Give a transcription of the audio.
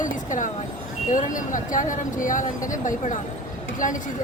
తీసుకురావాలి. ఎవరైనా ఏమైనా అత్యాచారం చేయాలంటేనే భయపడాలి. ఇట్లాంటి.